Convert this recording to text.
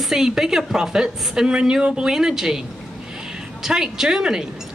See bigger profits in renewable energy. Take Germany.